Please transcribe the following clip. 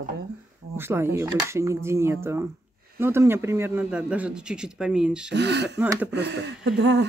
Да? Ушла, ее больше нигде нету. Ну, вот у меня примерно, да, даже чуть-чуть поменьше. Но это просто. Да.